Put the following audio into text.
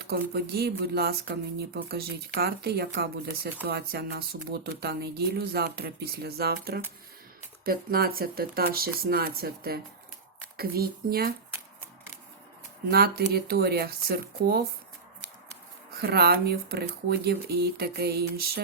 Подій, будь ласка, мені покажіть карти, яка буде ситуація на суботу та неділю, завтра, післязавтра, 15 та 16 квітня на територіях церков, храмів, приходів і таке інше.